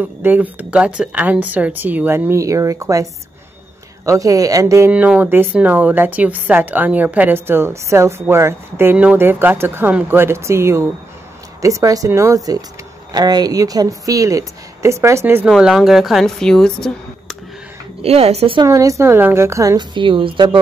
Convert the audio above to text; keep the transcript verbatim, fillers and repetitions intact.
They've got to answer to you and meet your requests. Okay, and they know this now that you've sat on your pedestal, self-worth. They know they've got to come good to you. This person knows it. All right, you can feel it. This person is no longer confused. Yeah, so someone is no longer confused about